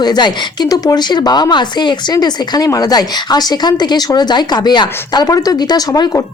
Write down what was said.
হয়ে যায়, কিন্তু পড়শির বাবা মা সেই অ্যাক্সিডেন্টে সেখানেই মারা যায় আর সেখান থেকে সরে যায় কাবেয়া। তারপরে তো গীতা সবারই।